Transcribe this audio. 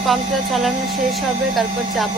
পাম্পটা চালানো শেষ হবে, তারপর যাব।